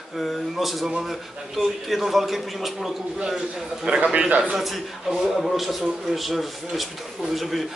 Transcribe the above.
Nosy złamane, to jedną walkę i później masz pół roku rehabilitacji albo rok czasu, że w szpitalu, żeby